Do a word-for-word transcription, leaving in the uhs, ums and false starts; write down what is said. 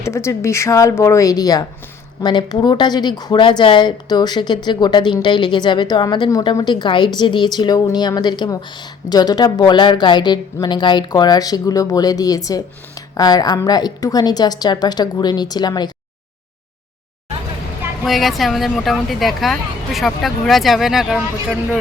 দেখতে পাচ্ছ বিশাল বড় এরিয়া, মানে পুরোটা যদি ঘোরা যায় তো সেক্ষেত্রে গোটা দিনটাই লেগে যাবে। তো আমাদের মোটামুটি গাইড যে দিয়েছিল উনি আমাদেরকে যতটা বলার গাইডেড মানে গাইড করার সেগুলো বলে দিয়েছে। আর আমরা একটুখানি জাস্ট চারপাশটা ঘুরে নিচ্ছিলাম। আর হয়ে গেছে আমাদের মোটামুটি দেখা। তো সবটা ঘোরা যাবে না কারণ প্রচণ্ড।